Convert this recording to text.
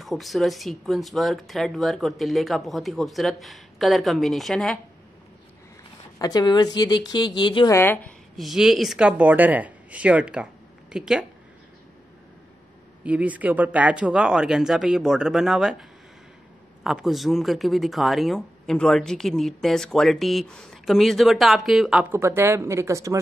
खूबसूरत sequence work, thread work और तिल्ले का बहुत ही खूबसूरत कलर कॉम्बिनेशन है। अच्छा व्यूअर्स, ये देखिए, ये जो है ये इसका बॉर्डर है शर्ट का, ठीक है। ये भी इसके ऊपर पैच होगा, ऑर्गेन्जा पे ये बॉर्डर बना हुआ है। आपको जूम करके भी दिखा रही हूँ। एम्ब्रॉयडरी की नीटनेस, क्वालिटी, कमीज दुपट्टा आपको पता है मेरे कस्टमर।